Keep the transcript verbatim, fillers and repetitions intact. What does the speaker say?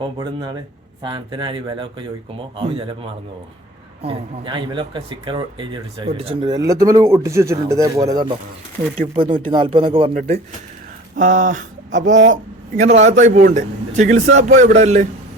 അപ്പോൾ ഇവിടെ നിന്നാണ് സാധനത്തിനായി വില ഒക്കെ ചോദിക്കുമ്പോൾ അവൻ ചിലപ്പോൾ മറന്നു പോകും. ഞാൻ ഇവലൊക്കെ സ്റ്റിക്കർ എഴുതി ഒട്ടിച്ചു. ഒട്ടിച്ചിട്ടുണ്ട്, എല്ലാത്തുമ്മലും ഒട്ടിച്ച് വെച്ചിട്ടുണ്ട്. ഇതേപോലെ ഇതുണ്ടോ, നൂറ്റി മുപ്പത് നൂറ്റി നാൽപ്പത് എന്നൊക്കെ പറഞ്ഞിട്ട്. ആ, അപ്പോൾ ഇങ്ങനെ റാഹത്തായി പോകുന്നുണ്ട്. ചികിത്സ അപ്പോൾ എവിടെ അല്ലേ?